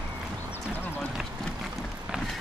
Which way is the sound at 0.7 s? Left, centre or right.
Left.